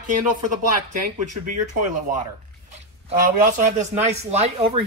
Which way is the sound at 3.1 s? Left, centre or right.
Right.